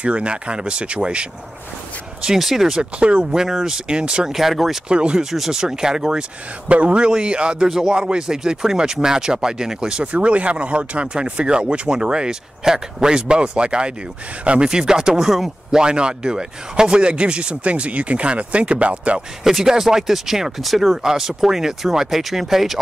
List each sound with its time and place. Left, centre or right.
0.0 s speech: right
2.2 s speech: centre
2.7 s speech: right
3.3 s speech: centre
4.3 s speech: centre
4.8 s speech: right
5.2 s speech: centre
5.5 s speech: centre
6.7 s speech: right
14.7 s speech: centre
15.7 s speech: right
19.4 s speech: centre
20.9 s speech: centre